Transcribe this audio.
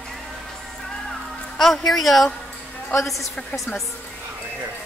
Oh, here we go. Oh, this is for Christmas. Right here.